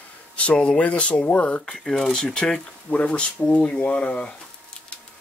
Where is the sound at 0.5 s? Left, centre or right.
Left.